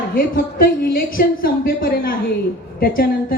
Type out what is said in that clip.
हे फक्त इलेक्शन संपेपर्यंत आहे, त्याच्यानंतर.